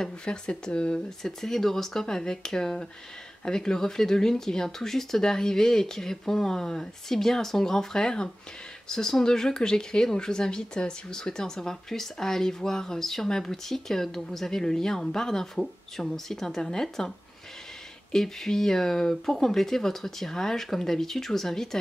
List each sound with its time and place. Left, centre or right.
0.0 s speech: left
1.2 s speech: centre
18.1 s speech: centre